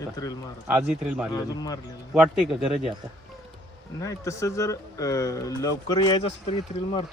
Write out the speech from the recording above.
Ethrel मार. आज Ethrel मारलं? अजून मारलेलं. वाटते का गरज आहे आता? नाही, तसं जर लवकर यायचं असेल तर इथरेल मारतो.